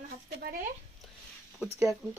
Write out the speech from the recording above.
হাঁটতে পারে। পুচকে এখন।